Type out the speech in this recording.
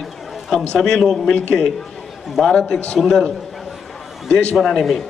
हम सभी लोग मिलके भारत एक सुंदर देश बनाने में।